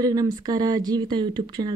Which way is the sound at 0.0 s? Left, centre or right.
Centre.